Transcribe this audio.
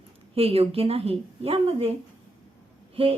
हे योग्य नाही. यामध्ये हे.